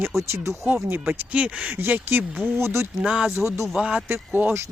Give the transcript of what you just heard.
Оті духовні батьки, які будуть нас годувати кожного.